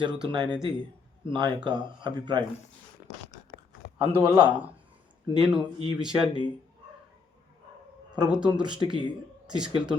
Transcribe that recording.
జరుగుతున్నాయనేది నా యొక్క అభిప్రాయం. అందువల్ల నేను ఈ విషయాన్ని ప్రభుత్వం దృష్టికి తీసుకెళ్తున్నాను.